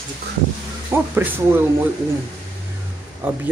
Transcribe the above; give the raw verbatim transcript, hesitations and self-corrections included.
Вот присвоил мой ум.